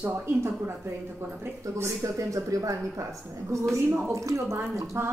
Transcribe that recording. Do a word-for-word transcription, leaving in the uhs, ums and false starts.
In tako naprej in tako naprej. To govorite o tem za priobalni pas, ne? Govorimo o priobalnem pasu.